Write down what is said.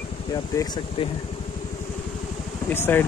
ये आप देख सकते हैं इस साइड।